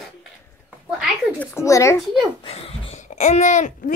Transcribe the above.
Well, I could just glitter. You. And then